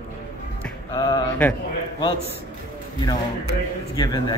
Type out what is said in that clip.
Well, it's, you know, it's given that.